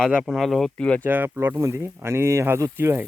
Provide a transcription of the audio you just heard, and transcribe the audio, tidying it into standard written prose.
आज आपण आलो आहोत तिळाच्या प्लॉटमध्ये आणि हा जो तीळ आहे.